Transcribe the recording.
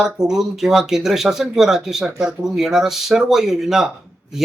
कडून किंवा केंद्र शासन किंवा राज्य सरकारकडून येणाऱ्या सर्व योजना.